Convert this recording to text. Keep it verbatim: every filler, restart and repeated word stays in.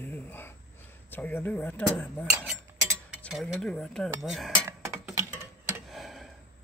That's all you gotta do right there, buddy. That's all you gotta do right there, buddy.